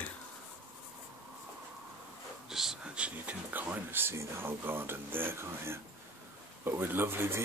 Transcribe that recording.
Just actually, you can kind of see the whole garden there, can't you? But with lovely view.